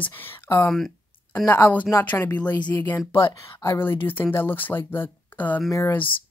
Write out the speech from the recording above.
I was not trying to be lazy again, but I really do think that looks like the Mira's.